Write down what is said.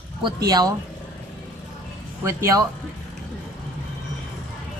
ก๋วยเตี๋ยว ก๋วยเตี๋ยว